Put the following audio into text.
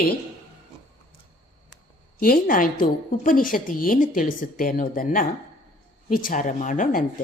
ಏನಾಯಿತು, ಉಪನಿಷತ್ತು ಏನು ತಿಳಿಸುತ್ತೆ ಅನ್ನೋದನ್ನು ವಿಚಾರ ಮಾಡೋಣಂತೆ.